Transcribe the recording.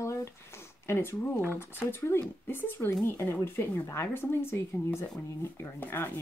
And it's ruled, so it's really, this is really neat, and it would fit in your bag or something, so you can use it when you're out.